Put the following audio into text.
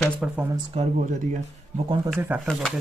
Stress performance curve हो जाती है, वो कौन कौन से फैक्टर्स होते हैं?